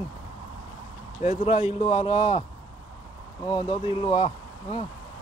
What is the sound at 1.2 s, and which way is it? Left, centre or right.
Speech, left.